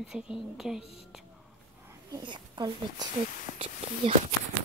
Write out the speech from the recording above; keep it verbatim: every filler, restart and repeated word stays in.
색인지 아시죠? 이 색깔로 칠해줄게요.